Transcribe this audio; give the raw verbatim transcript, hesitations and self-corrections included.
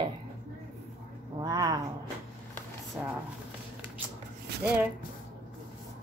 Wow. So, there.